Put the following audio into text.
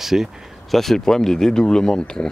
Ça, c'est le problème des dédoublements de troncs.